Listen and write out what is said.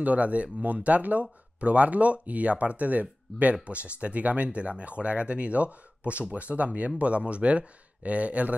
Hora de montarlo, probarlo y aparte de ver pues estéticamente la mejora que ha tenido, por supuesto también podamos ver el